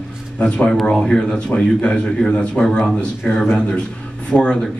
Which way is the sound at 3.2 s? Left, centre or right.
Centre.